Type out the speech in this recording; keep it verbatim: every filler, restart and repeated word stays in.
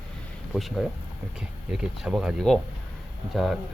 보이신가요? 이렇게 이렇게 잡아 가지고 자.